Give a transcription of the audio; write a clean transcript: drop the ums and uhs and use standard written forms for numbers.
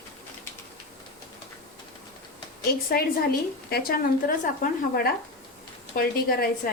एक साईड झाली त्याच्यानंतरच आपण हा वडा पलटी करायचा.